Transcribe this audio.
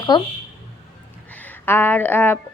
আর।